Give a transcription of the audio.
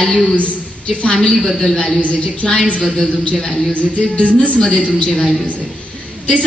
Values, जे फॅमिलीबद्दल values आहे, जे क्लायंट्सबद्दल तुमचे values आहे, जे बिझनेसमध्ये तुमचे व्हॅल्यूज आहे, ते.